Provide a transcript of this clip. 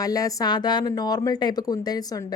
അല്ല സാധാരണ normal type കുന്തൻസ് ഉണ്ട്.